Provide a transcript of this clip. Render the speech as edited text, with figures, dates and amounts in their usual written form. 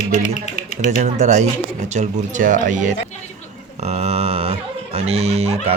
दिली. तर त्याच्यानंतर आई, अचलपूरच्या आई आहेत आणि.